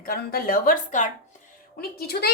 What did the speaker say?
কারণ the lovers card, উনি কিছুতেই।